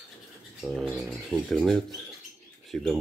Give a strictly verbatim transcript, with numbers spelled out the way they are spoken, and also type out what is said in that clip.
Интернет всегда.